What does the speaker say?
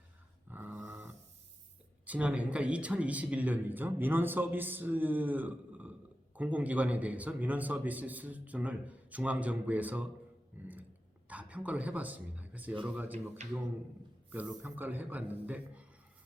지난해, 그러니까 2021년이죠. 민원 서비스 공공기관에 대해서 민원 서비스 수준을 중앙정부에서 다 평가를 해봤습니다. 그래서 여러 가지 뭐 기관별로 평가를 해봤는데,